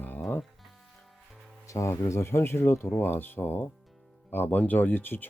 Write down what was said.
자, 그래서 현실로 돌아와서 먼저 이